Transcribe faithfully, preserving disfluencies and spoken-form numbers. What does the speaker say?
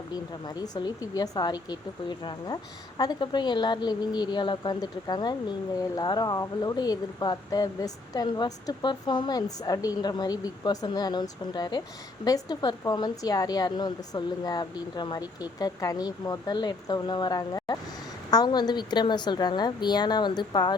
அப்படின்ற மாதிரி சொல்லி திவ்யா சாரி கேட்டு போயிடுறாங்க. அதுக்கப்புறம் எல்லோரும் லிவிங் ஏரியாவில் உட்காந்துட்ருக்காங்க. நீங்கள் எல்லாரும் ஆவலோடு எதிர்பார்த்த best and worst performance அப்படின்ற மாதிரி பிக் பாஸ் வந்து அனௌன்ஸ் பண்ணுறாரு. பெஸ்ட் பர்ஃபார்மன்ஸ் யார் யாருன்னு வந்து சொல்லுங்கள் அப்படின்ற மாதிரி கேட்க கனி முதல்ல எடுத்தவொன்னே வராங்க. அவங்க வந்து விக்ரம சொல்கிறாங்க. வியானா வந்து பாரு.